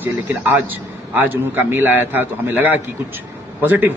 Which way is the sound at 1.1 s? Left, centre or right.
Right.